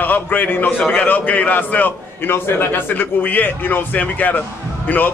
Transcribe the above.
Upgrade, you know what I'm saying? We gotta upgrade ourselves. You know what I'm saying? Like I said, look where we at. You know what I'm saying? We gotta, you know,